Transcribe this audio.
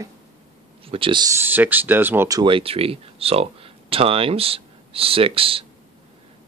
which is 6.283. So times 6.